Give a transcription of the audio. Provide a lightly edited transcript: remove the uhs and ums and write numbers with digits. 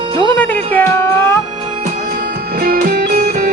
녹음해드릴게요.